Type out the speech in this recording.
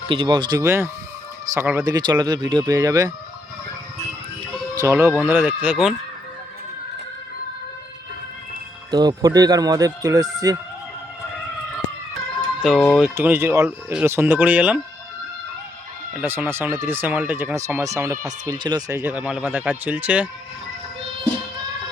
কিছু বক্স ঢুকবে সকালবেলা দিকে, চলো ভিডিও পেয়ে যাবে। চলো বন্ধুরা, দেখতে থাকুন। তো ফটিক আর মহাদেব চলে এসেছি। তো একটুখানি সন্ধ্যে করেই এলাম। এটা সোনার সামনে 30শে মালটা, যেখানে সমাজ সামনে ফার্স্ট ফিল ছিল, সেই জায়গায় মাল বাঁধা কাজ চলছে।